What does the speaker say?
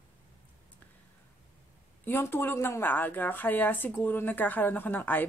Yung tulog ng maaga, kaya siguro nagkakaroon ako ng eye